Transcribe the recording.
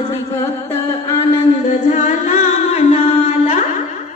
भक्त आनंद झाला मनाला.